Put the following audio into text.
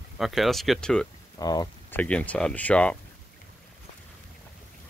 Okay, let's get to it. I'll take you inside the shop.